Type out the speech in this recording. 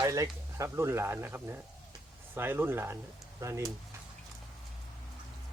ไซส์เล็กครับรุ่นหลานนะครับเนี่ย ไซส์รุ่นหลานปลานิล